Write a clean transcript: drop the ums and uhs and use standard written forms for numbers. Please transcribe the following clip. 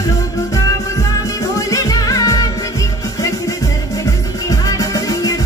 लोक का वो स्वामी भोलेनाथ जी, चक्रधर है जिसके हाथ दुनिया।